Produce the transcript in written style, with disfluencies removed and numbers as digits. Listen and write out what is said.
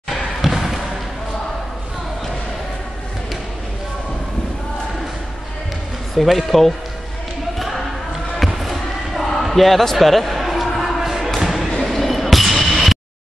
Think about your pull. Yeah, that's better.